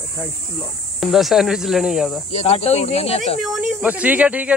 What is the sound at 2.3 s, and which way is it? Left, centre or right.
Speech, centre.